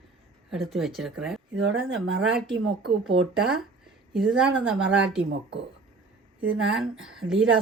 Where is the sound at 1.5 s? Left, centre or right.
Right.